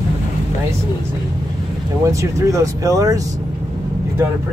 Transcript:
Nice and easy. And once you're through those pillars, you've done a pretty